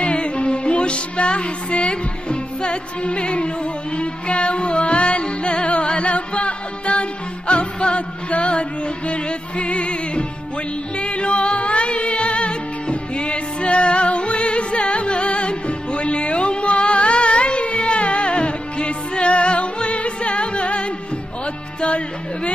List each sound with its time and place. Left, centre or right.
0.0 s music: left
21.8 s music: left